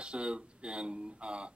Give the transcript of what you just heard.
In